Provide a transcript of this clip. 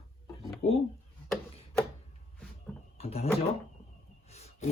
그리고 간단하죠?